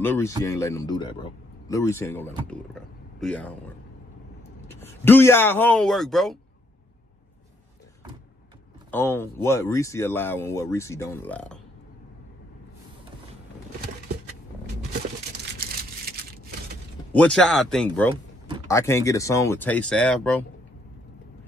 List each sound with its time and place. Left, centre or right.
0.4 s speech: centre
4.7 s speech: centre
8.9 s speech: centre
15.6 s a sound: right
17.1 s speech: centre